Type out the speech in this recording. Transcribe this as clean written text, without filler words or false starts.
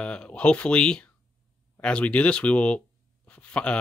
Hopefully, as we do this, we will